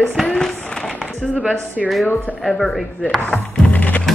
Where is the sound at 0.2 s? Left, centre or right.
Centre.